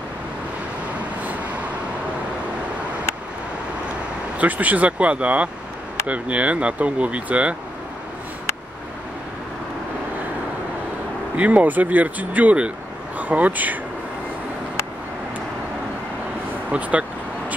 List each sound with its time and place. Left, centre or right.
4.4 s speech: right
11.3 s speech: right
16.7 s speech: right